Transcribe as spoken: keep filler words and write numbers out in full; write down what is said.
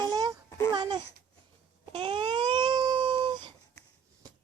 เร็วยิ้มหวานเลย เอ๊ะ